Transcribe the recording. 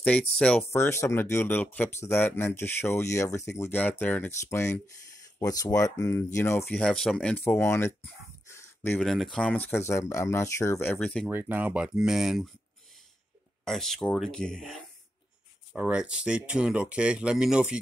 Estate sale first. I'm going to do a little clips of that and then just show you everything we got there and explain what's what. And, you know, if you have some info on it, leave it in the comments because I'm not sure of everything right now. But, man, I scored again. All right, stay tuned, okay? Let me know if you